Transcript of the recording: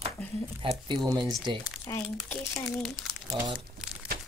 Happy women's day. Thank you Shani. और।